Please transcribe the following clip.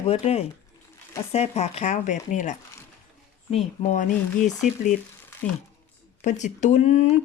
เบิดเลย เอาใส่ผ้าขาวแบบนี้ล่ะ นี่หม้อนี่20 ลิตร นี่ เพิ่นสิตุน